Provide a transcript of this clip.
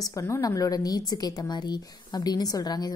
பண்ணும் நம்மளோட நீட்ஸுக்கு ஏற்ற மாதிரி அப்படின்னு சொல்கிறாங்க.